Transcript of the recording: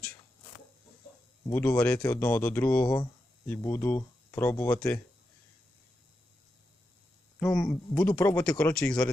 Буду варити одного до другого і буду пробувати. Ну, буду пробувати, коротше, їх зварити.